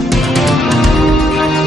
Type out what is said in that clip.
(no speech)